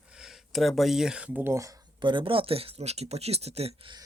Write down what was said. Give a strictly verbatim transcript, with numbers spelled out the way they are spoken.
Треба її було перебрати, трошки почистити.